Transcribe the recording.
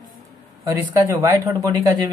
और इसका जो white hot body का जो